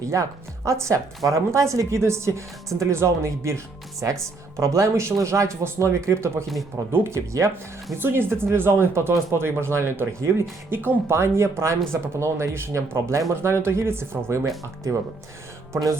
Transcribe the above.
Як? А це фрагментація ліквідності централізованих бірж CEX, проблеми, що лежать в основі криптопохідних продуктів, є відсутність децентралізованих платформ спотової маржинальної торгівлі, і компанія Primex запропонована рішенням проблем маржинальної торгівлі цифровими активами.